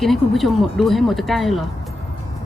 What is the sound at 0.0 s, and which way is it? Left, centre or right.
Speech, centre.